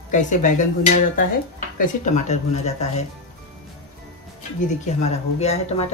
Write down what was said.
कैसे बैगन भुना जाता है, कैसे टमाटर भुना जाता है। ये देखिए हमारा हो गया है टमाटर।